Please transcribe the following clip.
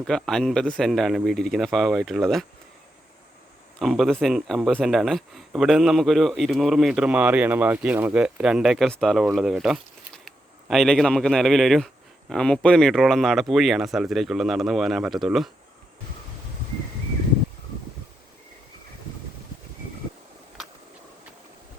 നമുക്ക് 50 സെൻറ്റാണ് വീടിരിക്കുന്ന ഭാഗമായിട്ടുള്ളത്. 50 സെൻറ്റാണ്. ഇവിടെ നിന്ന് നമുക്കൊരു 200 മീറ്റർ മാറിയാണ് ബാക്കി നമുക്ക് 2 ഏക്കർ സ്ഥലമുള്ളത് കേട്ടോ. അതിലേക്ക് നമുക്ക് നിലവിലൊരു 30 മീറ്ററോളം നടപ്പ് വഴിയാണ് സ്ഥലത്തിലേക്കുള്ളത്, നടന്നു പോകാനേ പറ്റത്തുള്ളൂ.